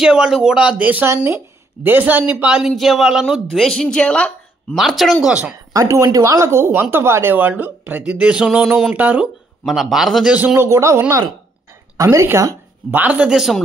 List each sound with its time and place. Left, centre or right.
0.0 s speech: centre
1.0 s a woman's voice: right; by 2.7 s centre
2.7 s speech: centre
3.5 s speech: centre
4.7 s speech: centre
5.2 s speech: centre
5.7 s speech: right
7.3 s a woman's voice: centre
8.9 s a woman's voice: centre
9.7 s speech: centre
10.3 s speech: centre
10.6 s speech: right
12.9 s speech: centre